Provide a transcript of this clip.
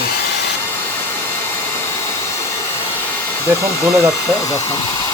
দেখুন গলে যাচ্ছে যখন।